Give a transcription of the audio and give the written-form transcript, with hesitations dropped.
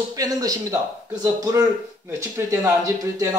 빼는 것입니다. 그래서 불을 지필 때나 안 지필 때나.